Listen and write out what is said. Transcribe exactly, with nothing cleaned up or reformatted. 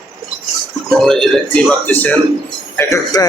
এবং এই যে দেখতেই পাচ্ছেন, এক একটা।